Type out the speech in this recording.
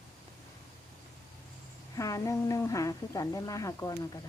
5115 คือกันได้มาหากรก็ได้